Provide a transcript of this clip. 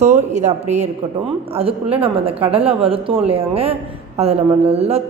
So இது அப்படியே இருக்கட்டும். அதுக்குள்ளே நம்ம அந்த கடலை வறுத்தோம் இல்லையாங்க, அதை நம்ம நல்லா